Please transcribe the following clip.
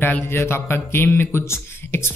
डाल दीजिए तो आपका गेम में कुछ।